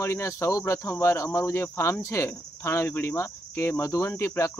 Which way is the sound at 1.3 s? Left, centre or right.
Left.